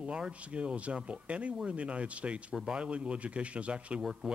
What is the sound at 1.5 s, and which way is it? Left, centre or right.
Speech, centre.